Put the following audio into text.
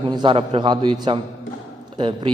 Мені зараз пригадується.